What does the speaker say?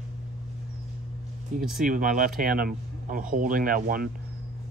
You can see with my left hand, I'm holding that one.